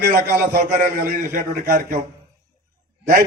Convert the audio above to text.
రకాల సౌకర్యాలు కలిగజేసేటువంటి కార్యక్రమం.